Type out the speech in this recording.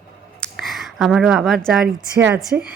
আমারও আবার যাওয়ার ইচ্ছে আছে।